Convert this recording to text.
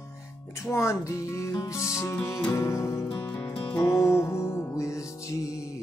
Which one do you see? Oh, who is Jesus?